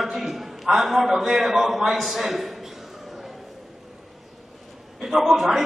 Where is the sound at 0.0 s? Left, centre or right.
Centre.